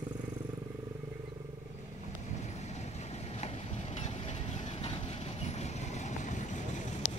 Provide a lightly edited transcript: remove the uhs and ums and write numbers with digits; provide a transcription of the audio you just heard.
(no speech)